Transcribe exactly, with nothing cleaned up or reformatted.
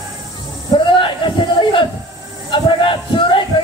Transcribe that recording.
それでは行かせていただきます。朝が中来。